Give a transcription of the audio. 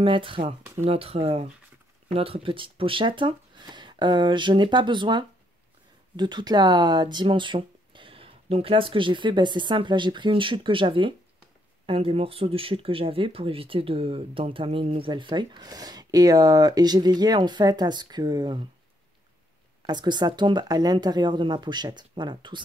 Mettre notre petite pochette. Je n'ai pas besoin de toute la dimension. Donc là, ce que j'ai fait, c'est simple. Là, j'ai pris une chute que j'avais, un des morceaux de chute que j'avais pour éviter d'entamer une nouvelle feuille. Et j'ai veillé en fait à ce que ça tombe à l'intérieur de ma pochette. Voilà, tout